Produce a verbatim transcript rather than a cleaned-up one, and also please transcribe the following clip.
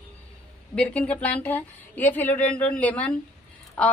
बिरकिन का प्लांट है। ये फिलोडेंड्रोन लेमन। और।